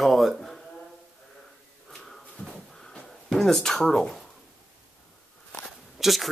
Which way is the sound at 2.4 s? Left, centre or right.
Left.